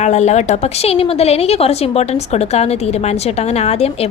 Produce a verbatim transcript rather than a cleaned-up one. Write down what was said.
ആളല്ല കേട്ടോ. പക്ഷേ ഇനി മുതൽ എനിക്ക് കുറച്ച് ഇമ്പോർട്ടൻസ് കൊടുക്കാമെന്ന് തീരുമാനിച്ചിട്ടോ. അങ്ങനെ ആദ്യം.